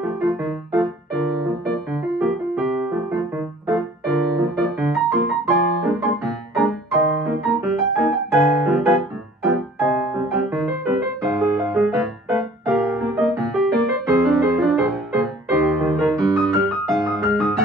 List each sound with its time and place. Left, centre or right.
0.0 s music: centre